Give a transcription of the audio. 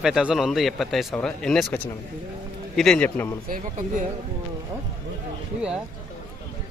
5,000, 1,75,000. ఎన్ని వేసుకొచ్చినాం? ఇదేం చెప్పినాం మనం? ఇవే.